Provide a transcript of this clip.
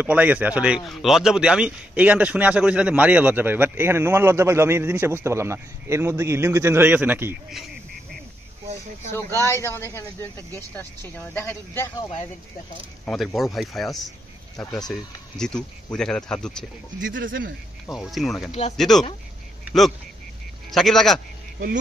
পলাই গেছে। আসলে লজ্জাবতী। আমি এই গানটা শুনে আশা করেছিলাম যে মারিয়া লজ্জা পাবে, বাট এখানে নোমান লজ্জা পাইলো। আমি এই জিনিসটা বুঝতে পারলাম না, এর মধ্যে কি লিঙ্গ চেঞ্জ হয়ে গেছে নাকি? সো গাইস, আমাদের এখানে দু একটা গেস্ট আসছে, যেমন দেখাই, দেখাও ভাইদের দেখাও। আমাদের বড় ভাই ফায়াজ, তারপরে আছে জিতু, ওই দেখা যাচ্ছে হাত ধুচ্ছে। জিতু আছে না? ও চিনবো না কেন? জিতু লোক, সাকিব দেখা।